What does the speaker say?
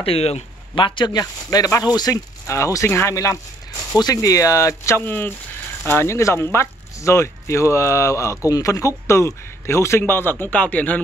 Từ bát trước nhá. Đây là bát Hosing, Hô Sinh 25. Hô Sinh thì trong những cái dòng bát rồi thì ở cùng phân khúc từ thì Hô Sinh bao giờ cũng cao tiền hơn.